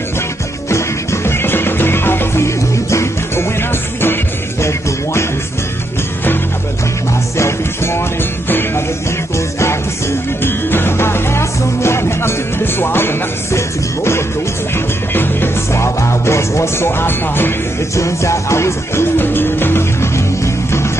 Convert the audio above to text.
I feel deep when I sleep. Everyone is me. I believe myself each morning. My belief goes out to sea. I asked someone and I did this suave, and I said to grow a goat. Suave I was, or so I thought. It turns out I was a fool.